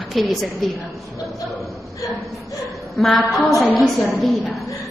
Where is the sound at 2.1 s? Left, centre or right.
Centre.